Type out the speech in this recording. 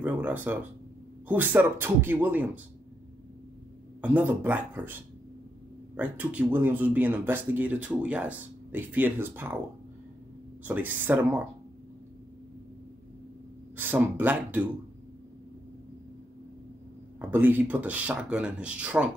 Real with ourselves. Who set up Tookie Williams? Another black person, right? Tookie Williams was being investigated too. Yes, they feared his power. So they set him up. Some black dude, I believe he put the shotgun in his trunk.